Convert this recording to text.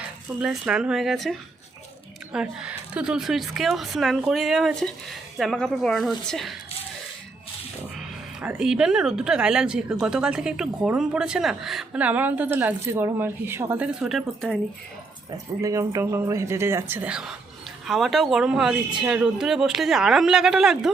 বুবলাই স্নান হয়ে গেছে, আর তুতুল সুইটসকেও স্নান করিয়ে দেওয়া হয়েছে, জামা কাপড় পরানো হচ্ছে। তো আর এইবার না রোদ্দুরটা গায়ে লাগছে, গতকাল থেকে একটু গরম পড়েছে না, মানে আমার অন্তত লাগছে গরম আর কি। সকাল থেকে সোয়েটার পরতে হয়নি। ব্যাস বুবলাই কেমন টং টং করে হেঁটে হেঁটে যাচ্ছে দেখো। হাওয়াটাও গরম হাওয়া দিচ্ছে, আর রোদ্দুরে বসলে যে আরাম লাগাটা লাগতো।